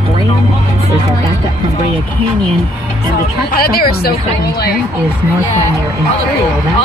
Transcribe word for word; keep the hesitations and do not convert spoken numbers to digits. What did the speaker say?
Graham. There's our backup from Brea Canyon, and the truck I thought they were so cool. Like, is northbound near Imperial.